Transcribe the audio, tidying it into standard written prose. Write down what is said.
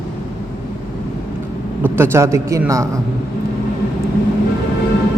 వృత్తఛాతికి.